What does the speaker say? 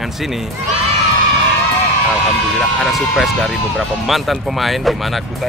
Sini, alhamdulillah ada surprise dari beberapa mantan pemain di mana Kuta.